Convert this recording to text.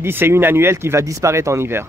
C'est une annuelle qui va disparaître en hiver.